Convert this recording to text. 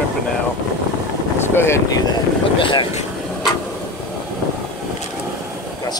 Now. Let's go ahead and do that. What the heck? Got